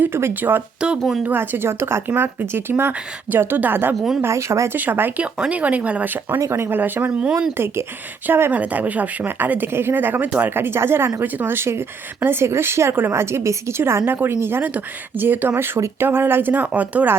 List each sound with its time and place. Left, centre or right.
0.0 s a woman's voice: right
0.8 s speech: centre
1.2 s a woman's voice: right
4.2 s speech: right
4.8 s a woman's voice: right
6.4 s a woman's voice: right
7.2 s speech: centre
7.5 s a woman's voice: right